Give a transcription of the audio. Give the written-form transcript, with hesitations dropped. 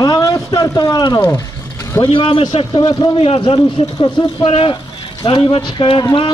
Máme odstartováno. Podíváme se, jak to bude probíhat. Vzadu všecko super, nalívačka jak má.